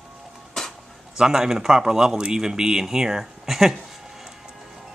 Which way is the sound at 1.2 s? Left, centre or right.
Centre.